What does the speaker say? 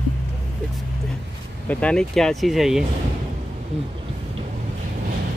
देख सकते हैं, पता नहीं क्या चीज़ है ये।